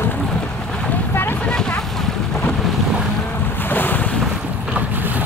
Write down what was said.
Devi fare quella cassa.